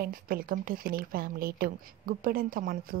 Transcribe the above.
Friends, welcome to cine family 2. Guppedantha Manasu.